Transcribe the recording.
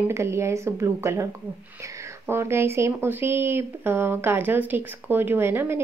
कर लिया है इस ब्लू कलर को। और गाइस सेम उसी काजल स्टिक्स को जो है ना मैंने।